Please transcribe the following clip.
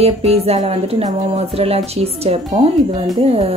பீஸாவில் வந்துட்டு நம்ம mozzarella cheese சேர்ப்போம். இது வந்து